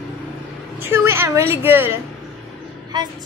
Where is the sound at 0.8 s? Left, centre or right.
Centre.